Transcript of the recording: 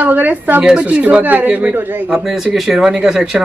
वगैरह सब चीजों का अरेंजमेंट हो जाएगी। आपने जैसे कि शेरवानी का सेक्शन।